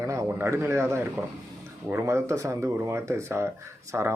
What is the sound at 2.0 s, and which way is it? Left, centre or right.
Speech, right.